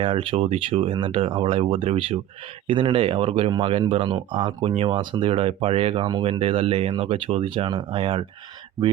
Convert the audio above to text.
അയാൾ ചോദിച്ചു. എന്നിട്ട് അവളെ ഉപദ്രവിച്ചു. ഇതിനിടെ അവർക്കൊരു മകൻ പിറന്നു. ആ കുഞ്ഞ് വാസന്തിയുടെ പഴയ കാമുകന്റേതല്ലേ എന്നൊക്കെ ചോദിച്ചാണ് അയാൾ.